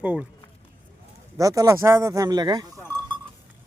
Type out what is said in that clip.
पौळ. दाताला सहा दात थांबल्या का?